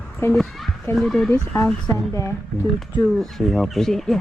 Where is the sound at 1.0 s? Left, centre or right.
Centre.